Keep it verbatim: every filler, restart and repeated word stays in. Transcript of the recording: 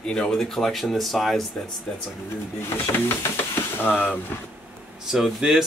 You know, with a collection this size, that's that's like a really big issue. Um, so this.